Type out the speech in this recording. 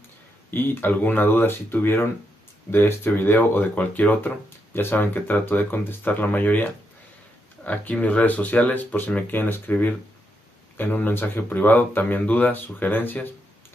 Y alguna duda si tuvieron de este video o de cualquier otro, ya saben que trato de contestar la mayoría. Aquí mis redes sociales, por si me quieren escribir en un mensaje privado, también dudas, sugerencias.